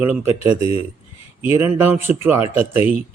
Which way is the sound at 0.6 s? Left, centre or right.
Centre.